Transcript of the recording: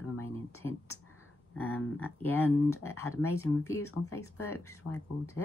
Romanian tint. At the end, it had amazing reviews on Facebook, which is why I bought it.